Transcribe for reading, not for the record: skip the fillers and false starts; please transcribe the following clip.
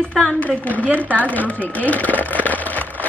Están recubiertas de no sé qué.